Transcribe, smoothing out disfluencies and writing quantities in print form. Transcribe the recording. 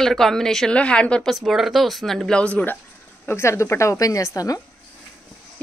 Colour కాంబినేషన్లో hand purpose బోర్డర్తో వస్తుందండి blouse కూడా. ఒకసారి దుపట్టా ఓపెన్ చేస్తాను.